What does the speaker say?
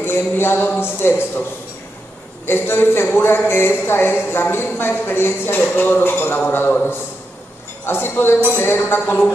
Que he enviado mis textos. Estoy segura que esta es la misma experiencia de todos los colaboradores. Así podemos leer una columna.